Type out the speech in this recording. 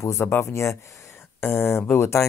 Było zabawnie. Były tańce.